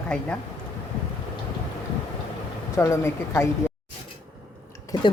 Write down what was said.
খাই না। চলো মেয়েকে খাইয়ে দিয়ে খেতে।